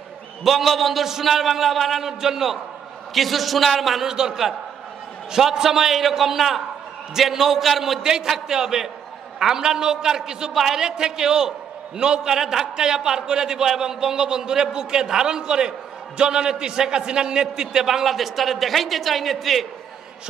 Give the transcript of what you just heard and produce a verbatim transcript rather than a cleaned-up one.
বঙ্গবন্ধুর সোনার বাংলা বানানোর জন্য কিছু সোনার মানুষ দরকার। সব সময় এরকম না যে নৌকার মধ্যেই থাকতে হবে, আমরা নৌকার কিছু বাইরে থেকেও নৌকারে ধাক্কাইয়া পার করে দিব এবং বঙ্গবন্ধুরে বুকে ধারণ করে জননেত্রী শেখ হাসিনার নেতৃত্বে বাংলাদেশটারে দেখাইতে চাই নেত্রী।